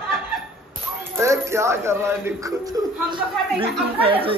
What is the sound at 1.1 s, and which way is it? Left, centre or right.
Speech, centre.